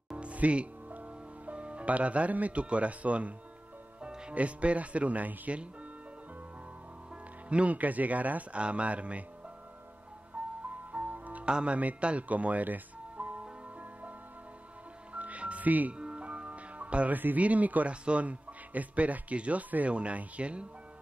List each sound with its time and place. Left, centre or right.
0.2 s music: right
2.6 s speech: right
7.4 s speech: right
8.5 s speech: right
10.3 s music: right
11.4 s speech: right
15.1 s music: right
15.9 s music: right
17.1 s speech: right
17.4 s speech: right